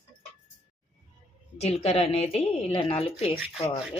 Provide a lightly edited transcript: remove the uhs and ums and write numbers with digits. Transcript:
జీలకర్ర అనేది ఇలా నలిపి వేసుకోవాలి.